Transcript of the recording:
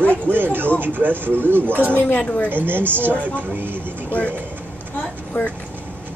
Break wind, hold your breath for a little while. Because Mimi had to work. And then start breathing again. Work. What? Work.